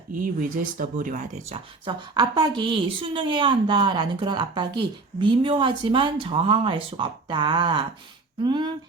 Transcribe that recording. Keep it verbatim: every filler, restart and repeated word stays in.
irresistible이 와야 되죠. 그래서 압박이 순응해야 한다라는 그런 압박이 미묘하지만 저항할 수가 없다. 음,